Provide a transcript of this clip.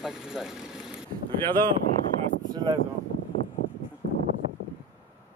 Tak wydaje. Wiadomo, że nas przylezą.